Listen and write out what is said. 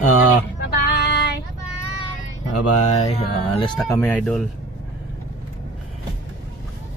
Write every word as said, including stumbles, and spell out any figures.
Ah, Bye-bye. Bye-bye. Ah, alis na kami, idol.